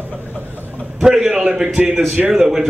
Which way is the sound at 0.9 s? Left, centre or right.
Centre.